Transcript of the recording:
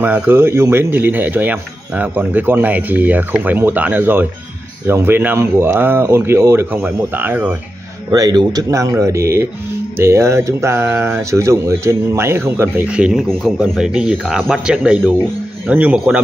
Mà cứ yêu mến thì liên hệ cho em. Còn cái con này thì không phải mô tả nữa rồi. Dòng V5 của Onkyo thì không phải mô tả nữa rồi, có đầy đủ chức năng rồi để chúng ta sử dụng ở trên máy, không cần phải khỉnh cũng không cần phải cái gì cả, bắt check đầy đủ, nó như một con.